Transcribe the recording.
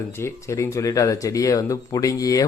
இருந்துச்சு. சரின்னு சொல்லிட்டு அந்த செடியை வந்து பிடுங்கியே.